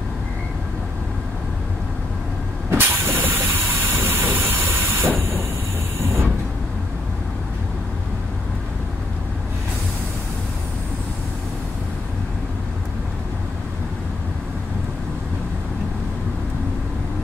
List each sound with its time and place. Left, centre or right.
2.7 s vehicle: right
3.1 s train: right